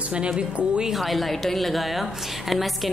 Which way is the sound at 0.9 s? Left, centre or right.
Centre.